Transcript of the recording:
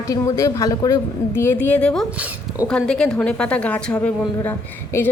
মাটির মধ্যে ভালো করে দিয়ে দিয়ে দেবো, ওখান থেকে ধনেপাতা গাছ হবে বন্ধুরা। এই।